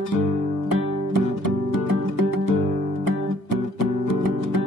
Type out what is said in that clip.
(no speech)